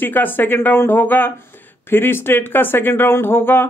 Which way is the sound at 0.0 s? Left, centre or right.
Left.